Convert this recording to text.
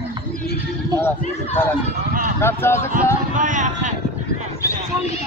Tələs, tələs. Kart hazırsan?